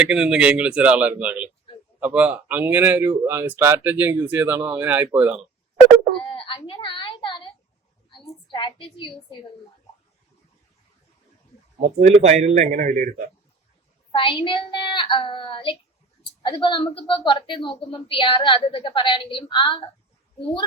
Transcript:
നിന്ന് ഗെയിം കളിച്ച ഒരാളായിരുന്നു താങ്കൾ. അപ്പൊ അങ്ങനെ ഒരു സ്ട്രാറ്റജി യൂസ് ചെയ്താണോ, അങ്ങനെ ആയിപ്പോയതാണോ? അങ്ങനെ ആയതാണ്. അങ്ങനെ സ്ട്രാറ്റജി യൂസ് ചെയ്തൊന്നുമല്ല. മൊത്തത്തിൽ ഫൈനലിൽ എങ്ങനെ വിലയിരുത്താം? ഫൈനലിന് ലൈക്ക് അതിപ്പോ നമുക്കിപ്പോ പുറത്തെ നോക്കുമ്പം PR അത് ഇതൊക്കെ പറയുകയാണെങ്കിലും ആ 100.